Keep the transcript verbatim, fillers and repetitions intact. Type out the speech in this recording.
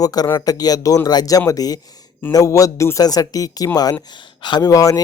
व कर्नाटक या दोन राज्यामध्ये नव्वद दिवसांसाठी किमान हमीभावाने.